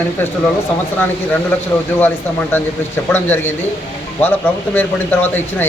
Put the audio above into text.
మేనిఫెస్టోలో సంవత్సరానికి 2 లక్షల ఉద్యోగాలు ఇస్తామంట అని చెప్పేసి చెప్పడం జరిగింది. వాళ్ళ ప్రభుత్వం ఏర్పడిన తర్వాత ఇచ్చిన